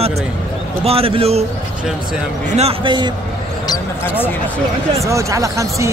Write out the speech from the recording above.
و bar blue. شمسي هم. هنا حبيب 50. زوج على 50.